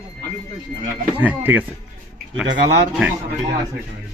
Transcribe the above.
হ্যাঁ, ঠিক আছে। দুইটা কালার। হ্যাঁ। ডিজাইন আছে এখানে।